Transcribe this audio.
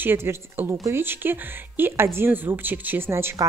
Четверть луковички и один зубчик чесночка.